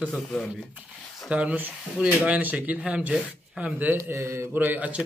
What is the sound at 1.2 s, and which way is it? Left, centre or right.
Speech, right.